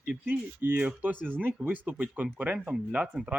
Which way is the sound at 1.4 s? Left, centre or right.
Right.